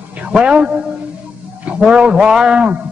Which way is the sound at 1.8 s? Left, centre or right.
Centre.